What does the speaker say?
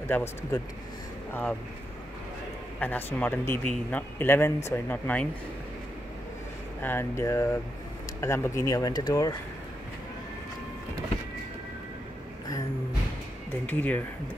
That was good. An Aston Martin DB11, sorry, not 9, and a Lamborghini Aventador. And the interior.